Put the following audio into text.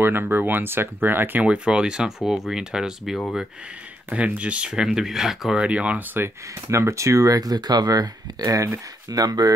Number 1, second print. I can't wait for all these Hunt for Wolverine titles to be over and just for him to be back already, honestly. Number 2, regular cover, and number